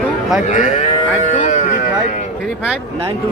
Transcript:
52 52 35 35 92।